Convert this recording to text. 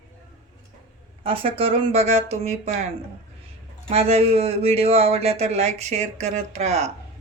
असं करून बघा तुम्ही पण. माझा व्हिडिओ आवडला तर लाईक, शेअर करत राहा.